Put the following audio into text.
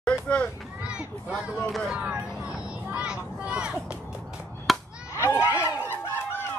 Jason, back a little bit.